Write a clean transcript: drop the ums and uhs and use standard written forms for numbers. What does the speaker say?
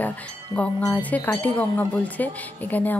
গঙ্গা আছে, কাঠি গঙ্গা বলছে এখানে।